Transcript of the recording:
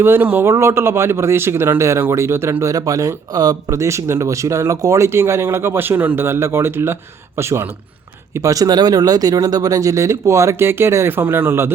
20-ന് മുകളിലോട്ടുള്ള പാല് പ്രതീക്ഷിക്കുന്നു. രണ്ട് നേരം കൂടി 22 വരെ പാല് പ്രതീക്ഷിക്കുന്നുണ്ട് പശുവിന്. അതിനുള്ള ക്വാളിറ്റിയും കാര്യങ്ങളൊക്കെ പശുവിനുണ്ട്. നല്ല ക്വാളിറ്റിയുള്ള പശുവാണ്. ഈ പശു നിലവിലുള്ളത് തിരുവനന്തപുരം ജില്ലയിൽ പൂവാറ് KK diary ഫാമിലാണുള്ളത്.